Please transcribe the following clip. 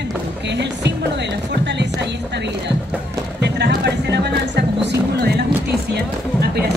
Que es el símbolo de la fortaleza y estabilidad. Detrás aparece la balanza como símbolo de la justicia, aspiración.